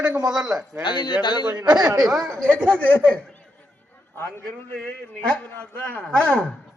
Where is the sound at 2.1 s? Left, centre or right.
Centre.